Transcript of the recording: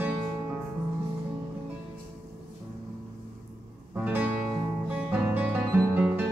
(no speech)